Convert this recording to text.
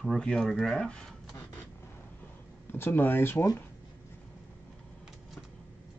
Rookie autograph. That's a nice one.